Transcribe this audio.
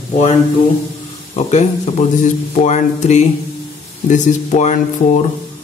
0.2. Okay, suppose this is 0.3, this is 0.4.